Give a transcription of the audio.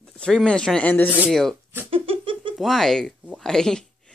3 minutes trying to end this video. Why? Why?